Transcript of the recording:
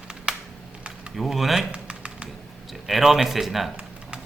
이 부분은 이제 에러 메시지나.